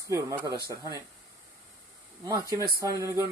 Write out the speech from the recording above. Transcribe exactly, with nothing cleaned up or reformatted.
Sıkılıyorum arkadaşlar. Hani mahkeme sahnelerini görmek.